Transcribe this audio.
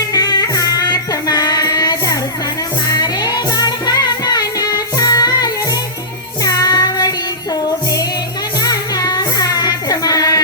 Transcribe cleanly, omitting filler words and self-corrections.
હાથમાં. દર્શન મારે દ્વારકાના થાય રે, નાવડી શોભે કાનાના હાથમાં.